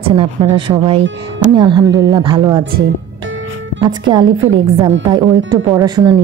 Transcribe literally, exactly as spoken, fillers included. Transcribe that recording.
আছেন আপনারা সবাই? আমি আলহামদুলিল্লাহ ভালো আছি। আজকে আলিফের এক্সাম, তাই ও একটু পড়াশোনা।